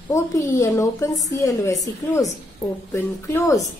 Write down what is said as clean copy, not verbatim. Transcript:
OPEN open, CLOSE close, open close.